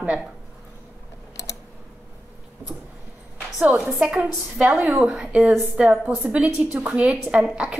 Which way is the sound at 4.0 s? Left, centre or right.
Centre.